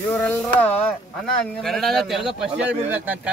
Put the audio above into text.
ಇವರೆಲ್ಲರ ಅಣ್ಣ. ಕನ್ನಡ ತೆಲುಗು ಫಸ್ಟ್ ಹೇಳ್ಬಿಡ್ಬೇಕು. ನಾನು.